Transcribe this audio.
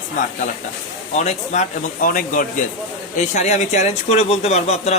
Smart কালারটা অনেক smart এবং অনেক গর্জিয়াস। এই শাড়ি আমি চ্যালেঞ্জ করে বলতে পারবো, আপনারা।